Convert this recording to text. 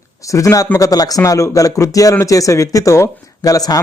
సృజనాత్మకత లక్షణాలు గల కృత్యాలను చేసే వ్యక్తితో గల.